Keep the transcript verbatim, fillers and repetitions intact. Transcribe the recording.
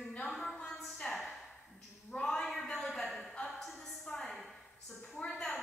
Number one step, draw your belly button up to the spine. Support that.